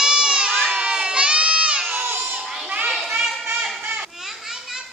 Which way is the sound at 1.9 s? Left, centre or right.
Right.